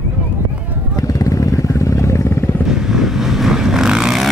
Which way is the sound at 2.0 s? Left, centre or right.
Left.